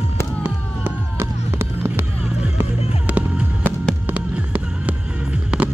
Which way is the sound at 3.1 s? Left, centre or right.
Right.